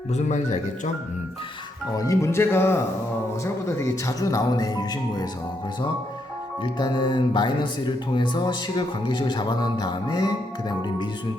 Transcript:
무슨 말인지 알겠죠? 이 문제가 생각보다 되게 자주 나오네, 유신고에서. 그래서 일단은 마이너스 1을 통해서 식을 관계식을 잡아놓은 다음에 그 다음 우리 미지수는.